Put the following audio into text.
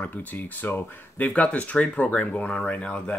Boutique. So they've got this trade program going on right now.